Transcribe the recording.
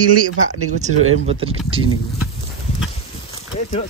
Cilik, Pak, niku jeruke mboten gedhe niku. Jeruk.